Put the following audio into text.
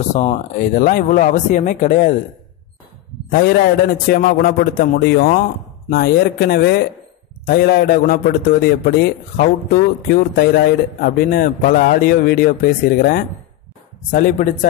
வருஷம் இதெல்லாம் இவ்வளோ அவசியமே கிடையாது. தைராய்டை நிச்சயமாக குணப்படுத்த முடியும். நான் ஏற்கனவே தைராய்டை குணப்படுத்துவது எப்படி, how to cure thyroid அப்படின்னு பல ஆடியோ வீடியோ பேசியிருக்கிறேன். சளி பிடிச்ச.